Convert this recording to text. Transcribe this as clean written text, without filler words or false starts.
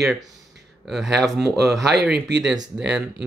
Here have higher impedance than in